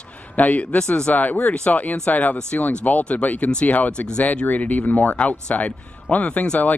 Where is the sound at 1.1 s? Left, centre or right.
Left.